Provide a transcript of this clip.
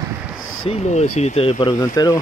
Siglo XVII para el mundo entero.